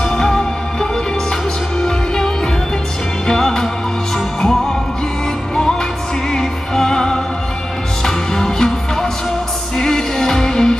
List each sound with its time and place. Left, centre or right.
0.1 s music: centre
6.3 s music: centre
9.8 s music: centre